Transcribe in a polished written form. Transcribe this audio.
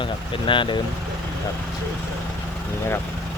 นะครับเป็นหน้าเดิมครับ นี่นะครับ